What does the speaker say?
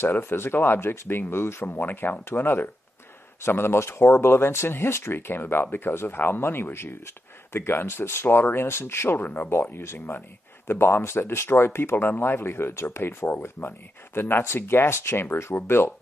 Set of physical objects being moved from one account to another. Some of the most horrible events in history came about because of how money was used. The guns that slaughter innocent children are bought using money. The bombs that destroy people and livelihoods are paid for with money. The Nazi gas chambers were built.